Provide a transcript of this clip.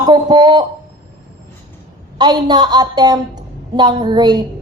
Ako po ay na-attempt ng rape.